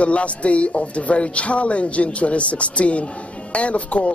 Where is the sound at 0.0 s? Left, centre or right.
Left.